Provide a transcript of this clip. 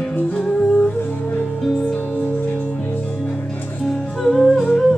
Ooh.